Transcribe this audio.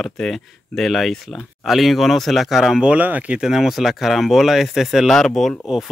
Parte de la isla. ¿Alguien conoce la carambola? Aquí tenemos la carambola. Este es el árbol o